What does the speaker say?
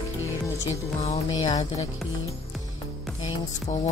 रखिए, मुझे दुआओं में याद रखिए। Thanks for.